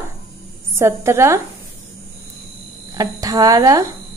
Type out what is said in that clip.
17, 18।